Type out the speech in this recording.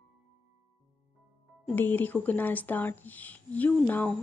They recognize that you now